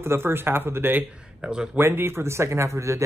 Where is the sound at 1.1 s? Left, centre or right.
Centre.